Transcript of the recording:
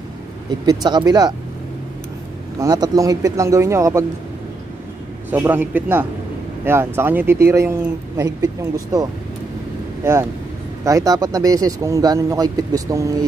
Higpit sa kabila. Mga tatlong higpit lang gawin nyo kapag sobrang higpit na. Ayan, sa kanya titira yung mahigpit yung gusto. Ayan. Kahit apat na beses kung gaano nyo kahigpit gustong.